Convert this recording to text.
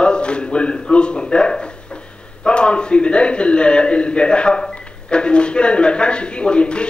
وال close contact. طبعا في بداية الجائحة كانت المشكلة ان ما كانش فيه orientation.